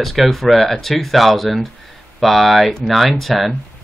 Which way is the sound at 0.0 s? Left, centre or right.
Centre.